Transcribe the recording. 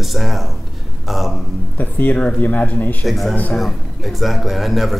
Sound. The theater of the imagination. Exactly, right? Exactly. And I never